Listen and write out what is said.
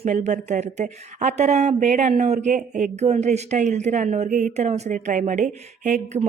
Smell ಬರ್ತಾ ಇರುತ್ತೆ. ಆ ಥರ ಬೇಡ ಅನ್ನೋರಿಗೆ, ಎಗ್ಗು ಅಂದರೆ ಇಷ್ಟ ಇಲ್ದಿರ ಅನ್ನೋರಿಗೆ ಈ ಥರ ಒಂದ್ಸರಿ ಟ್ರೈ ಮಾಡಿ. ಎಗ್.